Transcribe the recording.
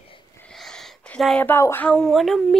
Today about how 1